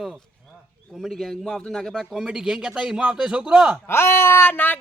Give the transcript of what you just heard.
Comedy ગેંગમાં આવતો ના કે પેલા કોમેડી ગેંગ કહેતા એમાં આવતો એ છોકરો. હા, ના.